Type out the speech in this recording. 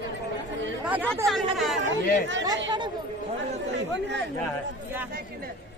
राजो देवी।